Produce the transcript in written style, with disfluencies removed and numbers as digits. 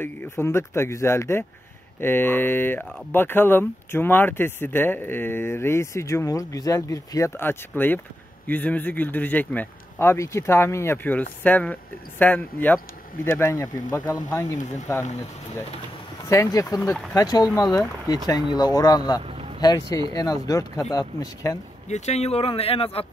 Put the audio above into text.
Fındık da güzeldi. Bakalım cumartesi de Reisi Cumhur güzel bir fiyat açıklayıp yüzümüzü güldürecek mi? Abi iki tahmin yapıyoruz. Sen yap, bir de ben yapayım. Bakalım hangimizin tahmini tutacak. Sence fındık kaç olmalı geçen yıla oranla, her şey en az 4 kat artmışken? Geçen yıl oranla en az.